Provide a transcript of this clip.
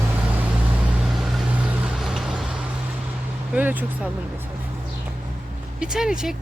Böyle çok sallanıyor. Bir tane çek.